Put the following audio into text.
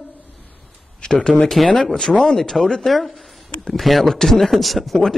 She took to the mechanic. What's wrong? They towed it there. The mechanic looked in there and said, what